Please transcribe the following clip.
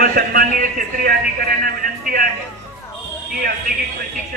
सन्माननीय क्षेत्रीय अधिकाऱ्यांना विनंती आहे की औद्योगिक प्रशिक्षण.